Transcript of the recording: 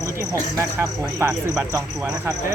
ที่ 6 นะครับผมฝากซื้อบัตรจองตั๋วนะครับเด้อ